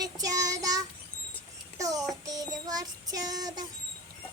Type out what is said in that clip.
തോട്ടിൽ പറിച്ചതാ.